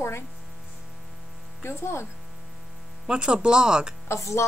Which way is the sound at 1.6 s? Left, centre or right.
Left.